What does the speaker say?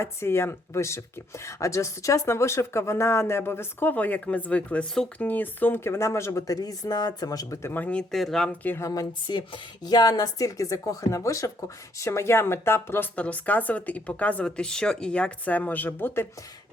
Вишивки. Адже сучасна вишивка, вона не обов'язково, як ми звикли, сукні, сумки, вона може бути різна, це може бути магніти, рамки, гаманці. Я настільки закохана в вишивку, що моя мета просто розказувати і показувати, що і як це може бути.